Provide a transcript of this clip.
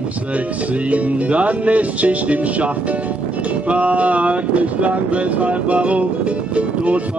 6, 7, dann ist Schicht im Schacht. Frag nicht lang, weshalb, warum. Tod.